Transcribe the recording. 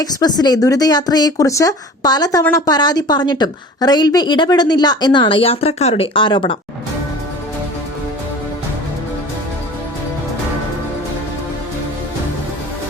എക്സ്പ്രസിലെ ദുരിതയാത്രയെക്കുറിച്ച് പലതവണ പരാതി പറഞ്ഞിട്ടും റെയിൽവേ ഇടപെടുന്നില്ല എന്നാണ് യാത്രക്കാരുടെ ആരോപണം.